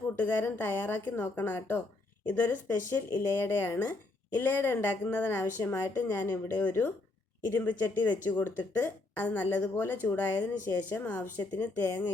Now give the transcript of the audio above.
കൂട്ടുകാരും തയ്യാറാക്കി നോക്കണം കേട്ടോ. ഇതൊരു സ്പെഷ്യൽ ഇലയടയാണ്. ഇലയട ഉണ്ടാക്കുന്നതിനാവശ്യമായിട്ട് ഞാനിവിടെ ഒരു ഇരുമ്പ് ചട്ടി വെച്ച് കൊടുത്തിട്ട് അത് നല്ലതുപോലെ ചൂടായതിന് ശേഷം ആവശ്യത്തിന് തേങ്ങ.